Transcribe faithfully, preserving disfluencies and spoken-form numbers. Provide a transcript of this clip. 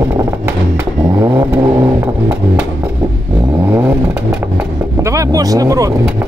Давай больше обороты.